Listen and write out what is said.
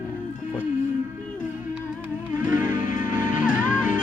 ก็กด